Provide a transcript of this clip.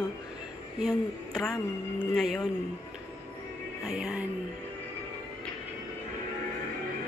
Yung tram ngayon. Ayan.